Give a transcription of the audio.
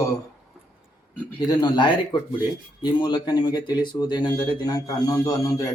ಇದನ್ನು ಲಾಯರಿಗೆ ಕೊಟ್ಬಿಡಿ. ಈ ಮೂಲಕ ನಿಮಗೆ ತಿಳಿಸುವುದೇನೆಂದರೆ, ದಿನಾಂಕ 11-11.